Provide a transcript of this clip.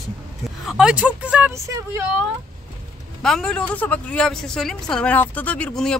Ay çok güzel bir şey bu ya. Ben böyle olursa bak Rüya bir şey söyleyeyim mi sana? Ben haftada bir bunu